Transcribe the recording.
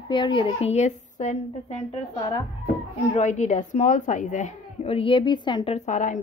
और ये देखें, ये सेंटर सारा एम्ब्रॉयडर्ड है, स्मॉल साइज़ है और ये भी सेंटर सारा।